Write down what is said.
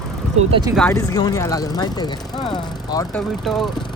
स्वतःची गाडीच घेऊन यायला लागेल, माहिती आहे का? ऑटो बिटो.